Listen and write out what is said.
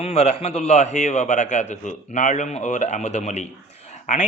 வரஹ்மத்துல்லாஹி வபரகாத்துஹு. நாளும் ஓர் அமுதமொழி.